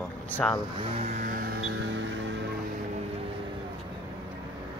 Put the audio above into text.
إن شاء الله.